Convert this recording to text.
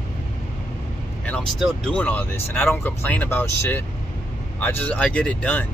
And I'm still doing all this, and I don't complain about shit. I get it done.